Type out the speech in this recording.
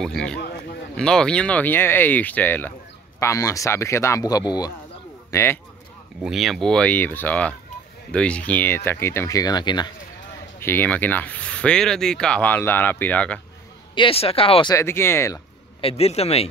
Burrinha. Novinha, novinha, é extra ela. Pra amansar, bicho, dá uma burra boa, né? Burrinha boa aí, pessoal, ó. 2.500 aqui, estamos chegando aqui na... Cheguemos aqui na feira de cavalo da Arapiraca. E essa carroça é de quem é ela? É dele também.